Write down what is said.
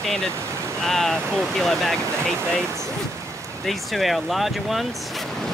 Standard 4 kilo bag of the heatbeads. These two are larger ones.